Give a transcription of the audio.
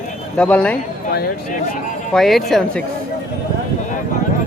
99 5876.